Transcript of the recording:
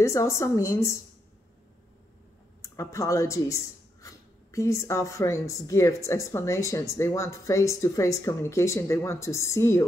This also means apologies, peace offerings, gifts, explanations. They want face-to-face communication. They want to see you.